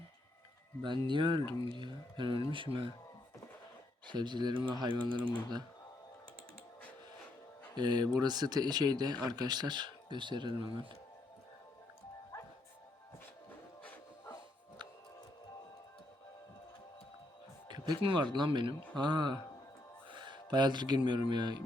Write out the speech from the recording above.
Ben niye öldüm ya? Ben ölmüşüm ha. Sebzelerim ve hayvanlarım burada. Burası şeyde arkadaşlar. Gösterelim hemen. Köpek mi vardı lan benim? Aa. Bayağıdır girmiyorum ya.